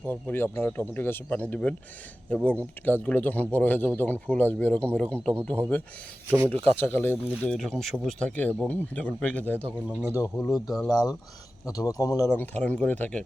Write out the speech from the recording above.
পরপরই আপনারা টমেটো গাছে পানি দেবেন এবং গাছগুলো যখন বড় হয়ে যাবে তখন ফুল আসবে, এরকম এরকম টমেটো হবে। টমেটো কাঁচাকালে এমনিতে এরকম সবুজ থাকে এবং যখন পেকে যায় তখন আপনাদের হলুদ, লাল অথবা কমলা রং ধারণ করে থাকে।